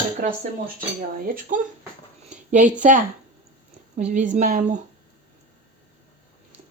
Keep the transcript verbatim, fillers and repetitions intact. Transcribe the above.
Прикрасимо ще яєчком. Яйце ось візьмемо.